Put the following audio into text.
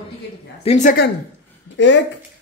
3 second, 1।